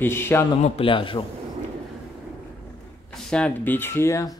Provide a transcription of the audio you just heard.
Песчаному пляжу. Sand beach here.